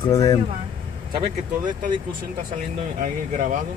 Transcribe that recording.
¿Sabe que toda esta discusión está saliendo ahí grabado?